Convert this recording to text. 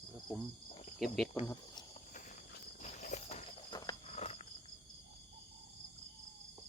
เดี๋ยวผมเก็บเบ็ดก่อนครับ